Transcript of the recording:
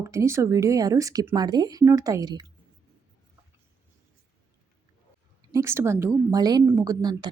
ಹೋಗ್ತೀನಿ. So video ಯಾರು skip ಮಾಡದೆ ನೋಡ್ತಾ ಇರಿ. ನೆಕ್ಸ್ಟ್ ಬಂದು ಮಳೆ ಮುಗಿದ ನಂತರ.